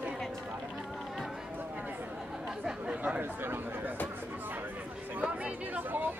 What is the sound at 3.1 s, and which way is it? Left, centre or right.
Speech, right.